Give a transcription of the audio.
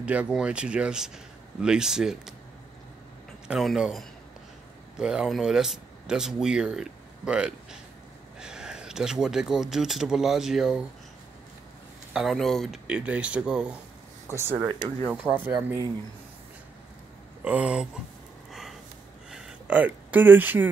They're going to just lease it. I don't know. But I don't know. That's weird. But that's what they go do to the Bellagio. I don't know if they still go consider MGM profit. I mean, I think they should.